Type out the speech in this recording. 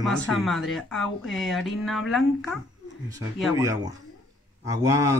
Masa madre, harina blanca. Exacto, y agua. Y agua. Agua.